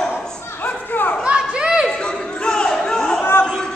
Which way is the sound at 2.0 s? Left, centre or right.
Centre.